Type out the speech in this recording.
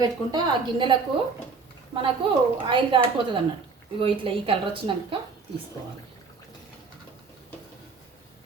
పెట్టుకుంటే ఆ గిన్నెలకు మనకు ఆయిల్ కారిపోతుంది అన్నట్టు. ఇగో ఇట్లా ఈ కలర్ వచ్చినాక తీసుకోవాలి.